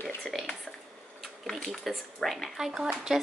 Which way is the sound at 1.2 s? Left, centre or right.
Centre.